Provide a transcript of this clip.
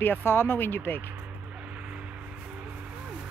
Be a farmer when you're big.